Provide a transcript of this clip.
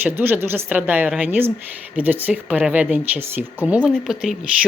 Що дуже-дуже страдає організм від оцих переведень часів. Кому вони потрібні? Що